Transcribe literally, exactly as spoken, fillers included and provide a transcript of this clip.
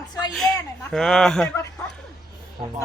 ช่วยเย่หน่อยนะคะ